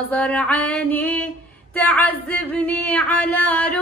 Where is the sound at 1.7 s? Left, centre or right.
Centre.